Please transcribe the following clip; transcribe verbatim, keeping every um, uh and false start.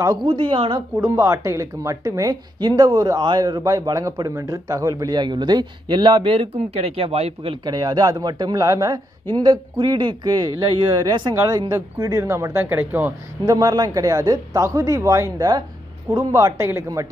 தகுதியான குடும்ப அட்டைகளுக்கு மட்டுமே இந்த ஒரு ஆயிரம் ரூபாய் வழங்கப்படும் என்று தகவல் வெளியாகியுள்ளது. எல்லா பேருக்கும் கிடைக்க வாய்ப்புகள் கிடையாது. அது மட்டும் இல்லாமல் இந்த குறியீடுக்கு இல்லை ரேஷன் கார்டு இந்த குறியீடு இருந்தால் மட்டும்தான் கிடைக்கும், இந்த மாதிரிலாம் கிடையாது. தகுதி வாய்ந்த குடும்ப அட்டைகளுக்கு மட்டும்.